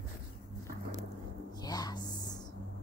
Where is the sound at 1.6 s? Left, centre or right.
Centre.